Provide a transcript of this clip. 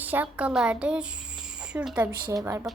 Şapkalarda şurada bir şey var. Bak.